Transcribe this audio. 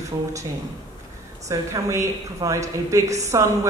14. So can we provide a big sun